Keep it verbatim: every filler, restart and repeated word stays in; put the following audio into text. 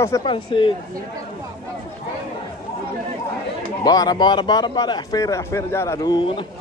Você parecido. Bora, bora, bora, bora. É a feira, é a feira de Araruna.